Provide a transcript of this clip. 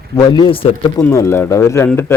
വലിയ സെറ്റപ്പ് ഒന്നും അല്ല കേട്ടോ. ഒരു 2.